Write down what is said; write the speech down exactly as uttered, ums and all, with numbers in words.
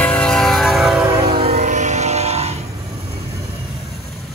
(no speech)